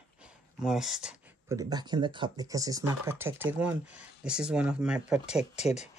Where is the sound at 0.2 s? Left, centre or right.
Centre.